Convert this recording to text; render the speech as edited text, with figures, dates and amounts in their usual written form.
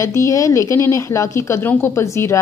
दी है, लेकिन इन अखलाकी कदरों को पजीराई।